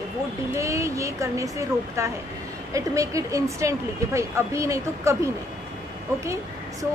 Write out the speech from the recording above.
वो डिले ये करने से रोकता है। It make it instantly कि भाई अभी नहीं तो कभी नहीं। ओके, सो।